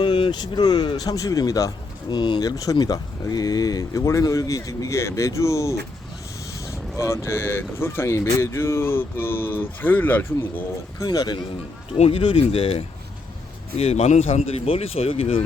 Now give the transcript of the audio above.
오늘 11월 30일입니다. 열비초입니다. 여기 원래는 여기 지금 이게 매주 이제 그 소각장이 매주 그 화요일 날 휴무고 평일 날에는 오늘 일요일인데 이게 많은 사람들이 멀리서 여기는.